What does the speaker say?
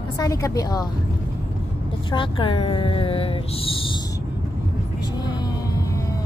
Kasali ka, oh. The truckers.